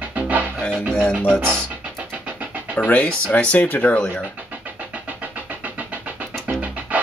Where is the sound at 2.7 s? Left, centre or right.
Left.